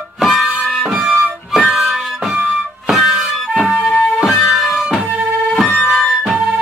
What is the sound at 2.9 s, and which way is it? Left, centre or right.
Music, centre.